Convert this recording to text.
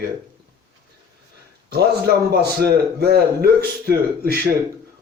Gaz lambası ve lökstü ışık.